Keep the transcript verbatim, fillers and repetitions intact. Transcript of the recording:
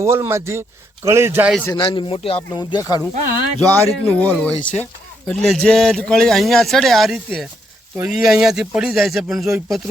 હોલમાંથી કળી જાય છે નાની મોટી, આપને હું દેખાડું. જો આ રીતનું હોલ હોય છે, એટલે જે કળી અહીંયા ચડે આ રીતે તો એ અહીંયાથી પડી જાય છે. પણ જો એ પતરું.